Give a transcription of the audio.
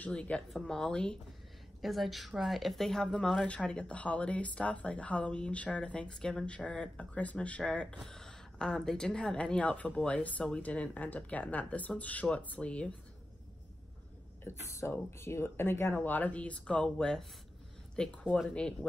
Usually get for Molly is I try, if they have them out, I try to get the holiday stuff, like a Halloween shirt, a Thanksgiving shirt, a Christmas shirt. They didn't have any out for boys, so we didn't end up getting that. This one's short sleeve. It's so cute. And again, a lot of these go with, they coordinate with.